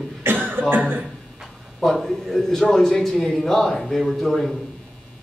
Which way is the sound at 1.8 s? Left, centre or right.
Centre.